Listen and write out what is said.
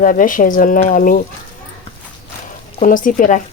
যাবে, সেই জন্যই আমি কোনো চিপে।